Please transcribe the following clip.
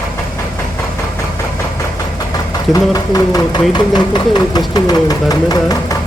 కింద వరకు పెయింటింగ్ అయిపోతే జస్ట్ దాని మీద.